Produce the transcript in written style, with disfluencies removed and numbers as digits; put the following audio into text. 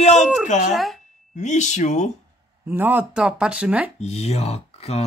Piątka! Kurczę. Misiu! No to patrzymy. Jaka.